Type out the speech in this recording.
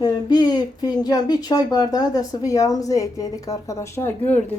Bir fincan, bir çay bardağı da sıvı yağımızı ekledik arkadaşlar. Gördüğünüz.